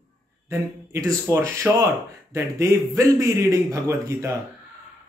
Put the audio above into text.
then it is for sure that they will be reading Bhagavad Gita.